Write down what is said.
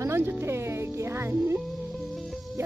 전원주택이 한